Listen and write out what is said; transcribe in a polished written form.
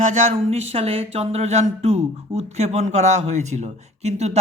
2019 সালে চন্দ্রযান 2 উৎক্ষেপণ করা হয়েছিল, কিন্তু।